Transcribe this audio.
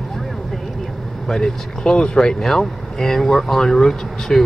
But it's closed right now, and we're en route to